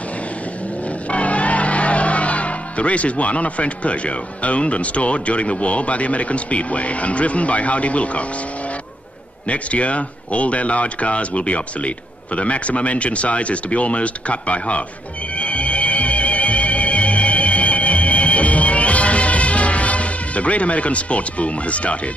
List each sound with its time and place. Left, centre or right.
1.1 s speech: left
9.5 s speech: left
15.3 s music: left